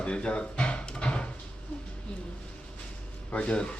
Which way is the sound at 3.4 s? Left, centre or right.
Left.